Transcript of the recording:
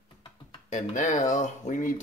And now we need